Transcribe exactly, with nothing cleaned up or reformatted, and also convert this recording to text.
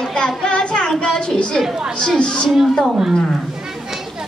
的歌唱歌曲是是心动啊。